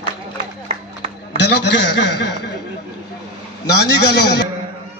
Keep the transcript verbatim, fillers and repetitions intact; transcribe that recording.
Delok Nani Galong.